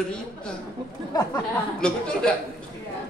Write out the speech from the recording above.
Menderita. Loh, betul enggak?